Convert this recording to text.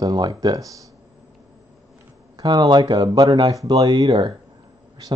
Like this. Kind of like a butterknife blade or something.